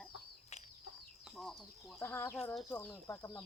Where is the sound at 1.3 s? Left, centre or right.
Centre.